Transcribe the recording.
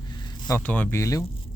автомобілів.